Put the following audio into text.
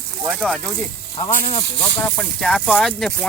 હોય તો હજુજી હવાનો ભેગો કરે, પણ ચા તો આજ ને.